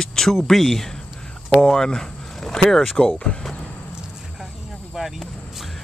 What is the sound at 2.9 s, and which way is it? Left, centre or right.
Speech, centre.